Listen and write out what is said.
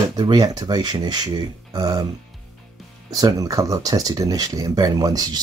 The reactivation issue, certainly the colours I've tested initially, and bearing in mind this is